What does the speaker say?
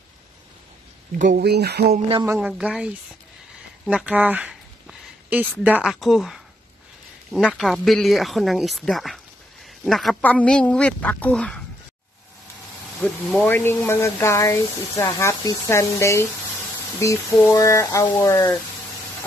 Going home na, mga guys. Naka isda ako. Nakabili ako ng isda. Nakapamingwit ako. Good morning, mga guys. It's a happy Sunday before our